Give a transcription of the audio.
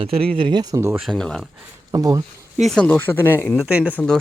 ചെറിയ ചെറിയ സന്തോഷങ്ങളാണ്. അപ്പോൾ ഈ സന്തോഷത്തിന് ഇന്നത്തെ എന്റെ സന്തോഷം.